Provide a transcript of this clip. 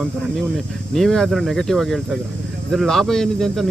ಅಂತಾರೆ. ನೀವೇ ಅದನ್ನು ನೆಗೆಟಿವ್ ಆಗಿ ಹೇಳ್ತಾ ಇದ್ದೀರ. ಇದರ ಲಾಭ ಏನಿದೆ ಅಂತ.